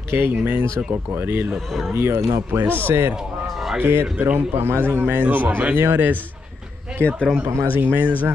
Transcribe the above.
Qué inmenso cocodrilo, por Dios, no puede ser. Qué trompa más inmensa, señores. Qué trompa más inmensa.